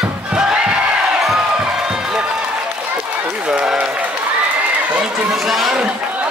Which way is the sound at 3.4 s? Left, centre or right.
Centre.